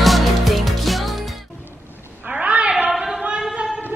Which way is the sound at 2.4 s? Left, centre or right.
Right.